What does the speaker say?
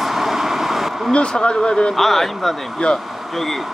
음료수 사가지고 가야 되는데. 아, 아닙니다, 선생님. 야. 저기.